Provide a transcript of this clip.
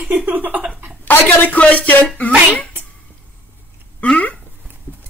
I got a question. Faint.